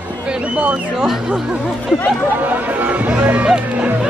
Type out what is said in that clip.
Hermoso.